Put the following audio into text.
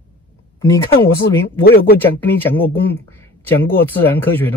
你看我视频，我有过跟你讲过自然科学的。